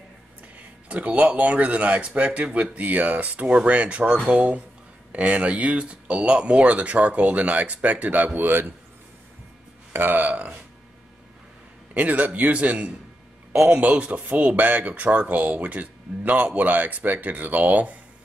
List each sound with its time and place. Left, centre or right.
0.8 s speech: right
9.9 s speech: right
11.9 s speech: right